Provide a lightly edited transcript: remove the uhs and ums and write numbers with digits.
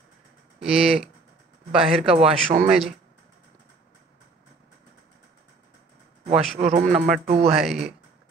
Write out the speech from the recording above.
ये बाहर का वॉशरूम है जी, वॉशरूम नंबर 2 है ये।